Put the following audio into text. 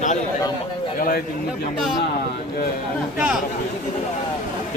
ஆமாம், 7350னா.